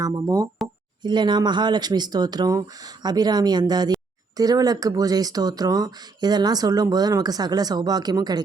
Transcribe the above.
நாமமோ இல்லைனா மகாலட்சுமி ஸ்தோத்திரம், அபிராமி அந்தாதி, திருவிளக்கு பூஜை ஸ்தோத்திரம் இதெல்லாம் சொல்லும்போது நமக்கு சகல சௌபாக்கியமும் கிடைக்கும்.